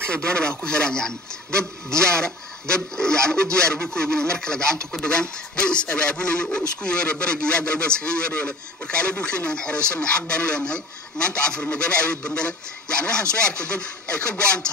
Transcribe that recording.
Doonaba ha ku helaan, yani dad diyaara, dad yani u diyaara dhulkooga inay mar kale gacanta ku dhigaan, dad is abaabulaya oo isku yeeray bariga iyo galbeed iskaga yeerayo leh warkaale dhulkeena aan xoreysano, xaq baan u leenahay, maanta Cafar nagama awood bandane. Yani waxaan soo arkay dad ay ka go-an tahay.